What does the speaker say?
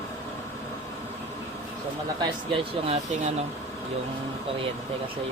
So malakas guys yung ating ano, yung kuryente kasi.